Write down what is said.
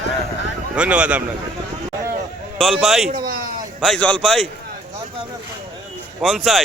ধন্যবাদ আপনাকে। জলপাই ভাই, জলপাই 50।